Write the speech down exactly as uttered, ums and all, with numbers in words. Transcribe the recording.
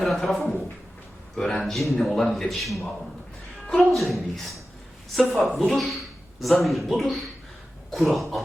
Veren tarafı bu. Öğrencinle olan iletişim bağlamında. Kuralcı dil bilgisi. Sıfat budur, zamir budur, kural.